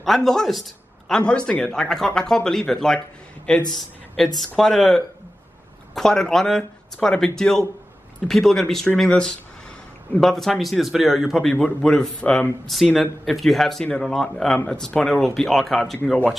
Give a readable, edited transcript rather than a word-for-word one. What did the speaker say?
I'm the host. I'm hosting it. I can't believe it. Like, it's quite an honor. It's quite a big deal. People are going to be streaming this. By the time you see this video, you probably would have seen it. If you have seen it or not, at this point, it will be archived. You can go watch